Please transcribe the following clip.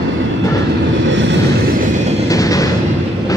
(no speech)